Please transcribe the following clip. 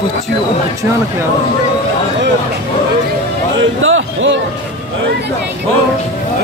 بچیاں والا خیال۔